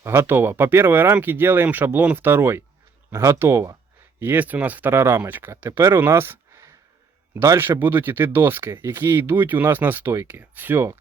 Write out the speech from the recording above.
Готово. По первой рамке делаем шаблон второй. Готово. Есть у нас втора рамочка. Тепер у нас дальше будуть іти доски, які йдуть у нас на стойки. Все.